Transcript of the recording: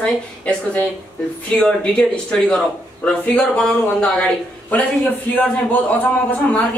चाहिँ यसको चाहिँ figure detail study गरौँ र फिगर बनाउनु भन्दा अगाडि पहिला चाहिँ यो फिगर चाहिँ बहुत अचम्मको छ। मार्क।